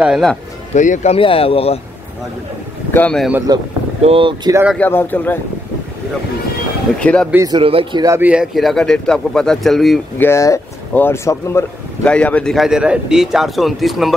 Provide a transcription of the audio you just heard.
है ना, तो ये कम ही आया होगा, कम है मतलब। तो खीरा का क्या भाव चल रहा है? खीरा 20 रुपये। भाई खीरा भी है, खीरा का रेट तो आपको पता चल ही गया है। और शॉप नंबर गाय यहाँ पे दिखाई दे रहा है D 429 number.